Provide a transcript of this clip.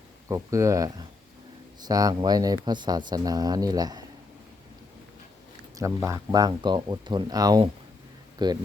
ก็เพื่อสร้างไว้ในพระศาสนานี่แหละ ลำบากบ้างก็อดทนเอา เกิด